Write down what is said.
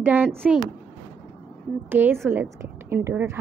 Dancing. Okay, so let's get into it.